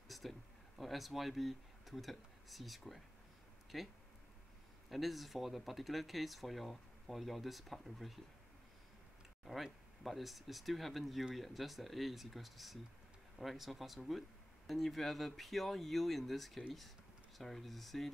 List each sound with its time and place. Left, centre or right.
0.1 s speech: centre
9.4 s speech: centre